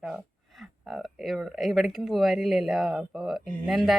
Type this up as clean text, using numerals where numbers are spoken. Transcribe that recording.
കേട്ടോ. എവിടേക്കും പോകാറില്ലല്ലോ. അപ്പോൾ ഇന്നെന്താ.